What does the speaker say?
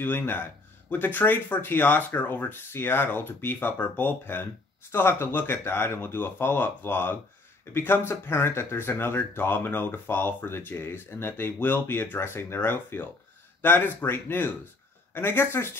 Doing that. With the trade for Teoscar over to Seattle to beef up our bullpen, still have to look at that and we'll do a follow-up vlog, it becomes apparent that there's another domino to fall for the Jays and that they will be addressing their outfield. That is great news. And I guess there's